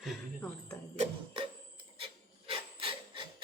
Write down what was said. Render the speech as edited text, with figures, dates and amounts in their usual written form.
ನೋಡ್ತಾ ಇದ್ದೀನಿ.